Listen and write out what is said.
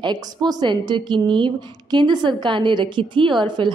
Expo centre की नींव केंद्र सरकार ने रखी थी और।